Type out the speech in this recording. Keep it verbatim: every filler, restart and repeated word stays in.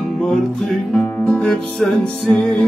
Artık hep sensin.